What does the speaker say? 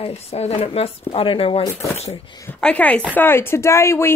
Okay, so then it must, I don't know why you've got two. Okay, so today we